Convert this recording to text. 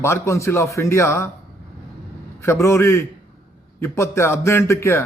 Bar Council of India February 18ಕ್ಕೆ.